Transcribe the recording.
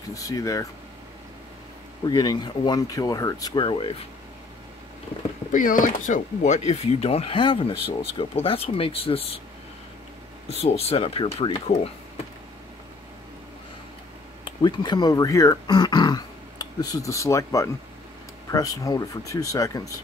You can see there, we're getting a 1 kilohertz square wave. But you know, like, so what if you don't have an oscilloscope? Well, that's what makes this little setup here pretty cool. We can come over here. This is the select button. Press and hold it for 2 seconds.